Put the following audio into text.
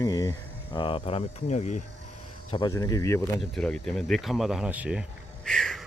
바람의 풍력이 잡아주는 게 위에보다는 좀 덜하기 때문에 네 칸마다 하나씩.